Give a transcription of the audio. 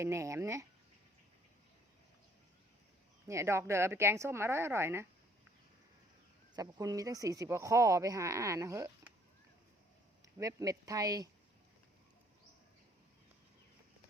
แหนมเนี่ย ดอกเดอไปแกงส้มอร่อยอร่อยนะ สรรพคุณมีตั้ง40กว่าข้อไปหาอ่านนะเฮ้ย เว็บเม็ดไทย